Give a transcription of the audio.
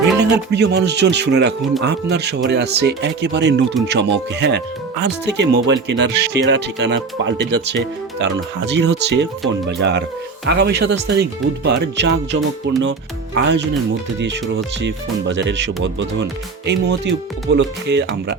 বেলডাঙ্গার প্রিয় মানুষজন শুনে রাখুন, আপনার শহরে আসছে একেবারে নতুন চমক। হ্যাঁ, আজ থেকে মোবাইল কেনার সেরা ঠিকানা পাল্টে যাচ্ছে, কারণ হাজির হচ্ছে ফোন বাজার। আগামী 27 তারিখ বুধবার জাঁকজমকপূর্ণ আয়োজনের মধ্যে দিয়ে শুরু হচ্ছে ফোন বাজারের শুভ উদ্বোধন। এই মহতি উপলক্ষে আমরা